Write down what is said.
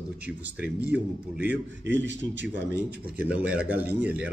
Adotivos tremiam no poleiro, ele instintivamente, porque não era galinha, ele era